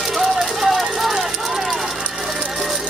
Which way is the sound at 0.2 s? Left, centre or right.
Centre.